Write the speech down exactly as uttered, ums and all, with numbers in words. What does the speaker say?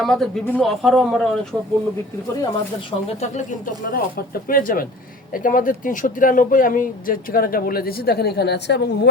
আমাদের বিভিন্ন অফারও আমরা অনেক সময় পণ্য বিক্রি করি, আমাদের সঙ্গে থাকলে কিন্তু আপনারা অফারটা পেয়ে যাবেন। এটা আমাদের তিনশো তিরানব্বই, আমি যে ঠিকানাটা বলে দিয়েছি দেখেন এখানে আছে এবং।